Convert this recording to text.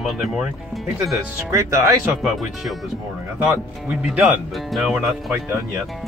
Monday morning. I had to scrape the ice off my windshield this morning. I thought we'd be done, but no, we're not quite done yet.